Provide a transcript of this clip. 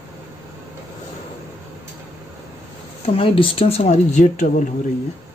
तो हमारी डिस्टेंस हमारी ये ट्रेवल हो रही है।